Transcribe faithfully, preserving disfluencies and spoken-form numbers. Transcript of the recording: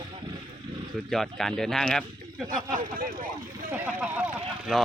สุดยอดการเดินทางครับ